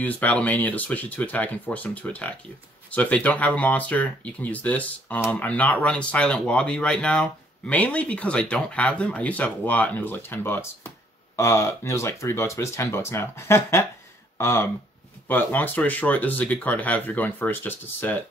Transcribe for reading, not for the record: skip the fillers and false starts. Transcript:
Use Battlemania to switch it to attack and force them to attack you. So if they don't have a monster, you can use this. I'm not running Silent Wabi right now, mainly because I don't have them. I used to have a lot, and it was like 10 bucks. And it was like $3, but it's 10 bucks now. But long story short, this is a good card to have if you're going first, just to set.